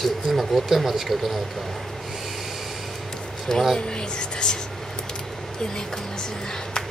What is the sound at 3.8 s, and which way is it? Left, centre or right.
Speech, left.